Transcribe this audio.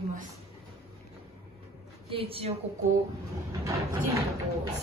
ます。で、一応ここきちんとこう。